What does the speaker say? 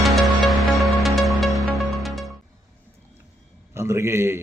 అందరికీ.